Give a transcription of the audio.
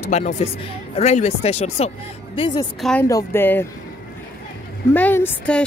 Office, railway station. So this is kind of the main station.